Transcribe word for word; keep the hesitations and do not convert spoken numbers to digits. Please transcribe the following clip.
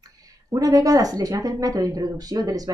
Una vegada seleccionat el mètode d'introducció de les